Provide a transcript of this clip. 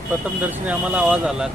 प्रथमदर्शनी आम्हाला आवाज आला.